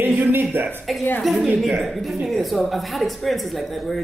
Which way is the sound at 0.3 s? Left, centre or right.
Right.